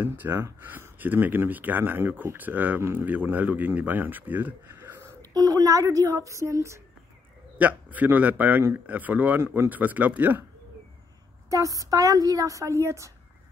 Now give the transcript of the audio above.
Ja. Ich hätte mir nämlich gerne angeguckt, wie Ronaldo gegen die Bayern spielt. Und Ronaldo die Hops nimmt. Ja, 4-0 hat Bayern verloren. Und was glaubt ihr? Dass Bayern wieder verliert.